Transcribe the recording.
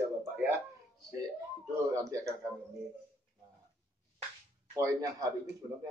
Ya Bapak ya. Itu nanti akan kami ini. Nah, poin yang hari ini sebenarnya.